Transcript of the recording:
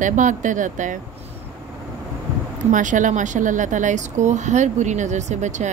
है, भागता जाता है। माशाल्लाह माशाल्लाह, अल्लाह ताला इसको हर बुरी नज़र से बचाए।